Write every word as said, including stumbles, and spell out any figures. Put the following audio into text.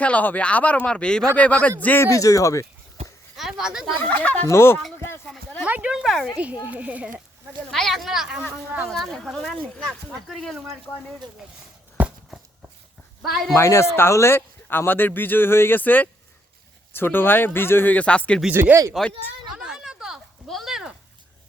খেলা হবে, আবার মারবে, এইভাবে এভাবে যে বিজয়ী হবে। No. My don't worry. ভাই আমরা। মাইনাস। তাহলে আমাদের বিজয় হয়ে গেছে, ছোট ভাই বিজয় হয়ে গেছে, আজকের বিজয়। এই ওয়েট।